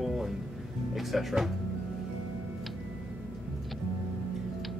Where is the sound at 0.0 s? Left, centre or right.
Centre.